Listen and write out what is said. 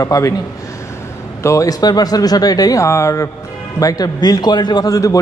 পাবেনই। তো স্পেয়ার পার্টসের বিষয়টা এটাই। আর বাইকটার বিল্ড কোয়ালিটির কথা যদি বলি।